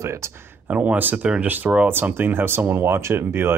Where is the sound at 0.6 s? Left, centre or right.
Centre.